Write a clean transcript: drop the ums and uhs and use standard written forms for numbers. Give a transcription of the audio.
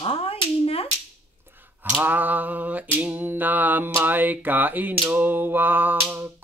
Haʻina. Haʻina mai ka inoa.